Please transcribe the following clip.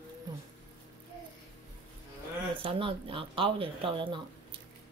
Sao nó qaub ces rau cov no.